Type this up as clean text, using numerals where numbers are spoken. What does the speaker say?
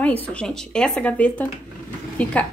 É isso, gente. Essa gaveta fica